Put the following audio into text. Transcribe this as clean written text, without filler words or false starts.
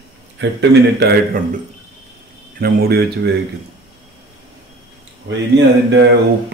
8 minute ആയിട്ടുണ്ട്. ഇങ്ങനെ മൂടി വെച്ച് വേവിക്കുന്നു. അപ്പോൾ ഇനി അതിന്റെ ഉപ്പ്.